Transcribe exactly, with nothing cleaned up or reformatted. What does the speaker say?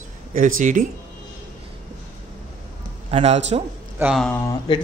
L C D, and also uh, let